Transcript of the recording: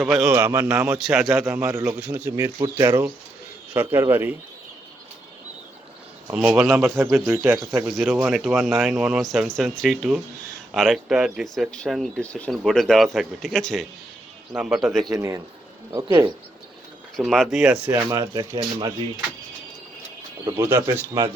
সবাই, ও আমার নাম হচ্ছে আজাদ, আমার লোকেশন হচ্ছে মিরপুর 13 সরকার বাড়ি। মোবাইল নাম্বার থাকবে দুইটা, একটা থাকবে 01819117732, আর একটা ডিসক্রিপশন বোর্ডে দেওয়া থাকবে, ঠিক আছে? নাম্বারটা দেখে নিন। ওকে, তো মাদি আছে আমার, দেখেন মাদি, ওটা বুদাপেস্ট মাদি।